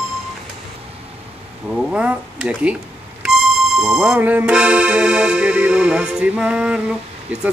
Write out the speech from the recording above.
De aquí. Probablemente no has querido lastimarlo. Estás